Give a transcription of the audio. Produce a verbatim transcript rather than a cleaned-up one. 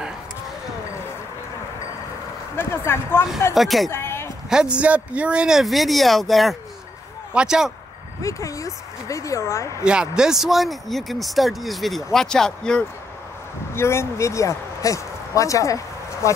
那个闪光灯。 Okay, heads up, you're in a video there. Watch out. We can use video, right? Yeah, this one you can start to use video. Watch out, you're you're in video. Hey, watch Okay. out. Watch.